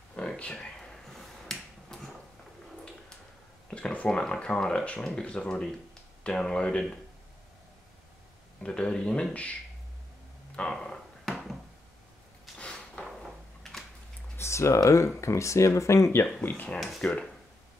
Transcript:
Okay. Just going to format my card actually, because I've already downloaded the dirty image. Alright. So, can we see everything? Yep, we can. Good.